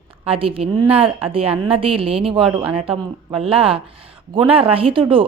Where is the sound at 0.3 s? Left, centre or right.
Right.